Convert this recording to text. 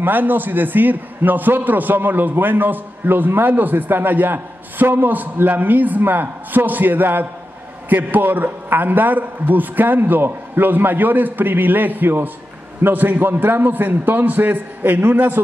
Manos y decir, nosotros somos los buenos, los malos están allá. Somos la misma sociedad que por andar buscando los mayores privilegios, nos encontramos entonces en una sociedad.